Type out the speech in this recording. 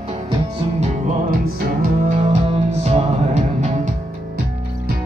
Got to move on sometime.